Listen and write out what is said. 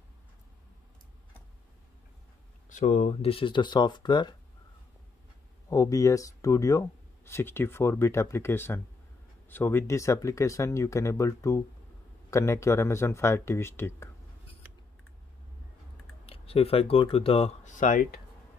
So this is the software, OBS Studio 64-bit application. So with this application you can able to connect your Amazon Fire TV Stick. So if I go to the site,